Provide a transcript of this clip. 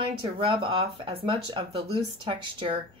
Trying to rub off as much of the loose texture.